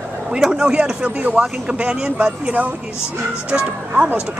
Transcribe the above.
We don't know yet if he'll be a walking companion, but you know, he's just almost a